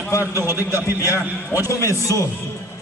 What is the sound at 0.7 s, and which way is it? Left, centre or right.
Speech, left.